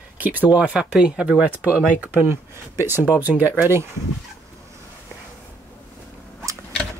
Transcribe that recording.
Keeps the wife happy, everywhere to put her makeup and bits and bobs and get ready.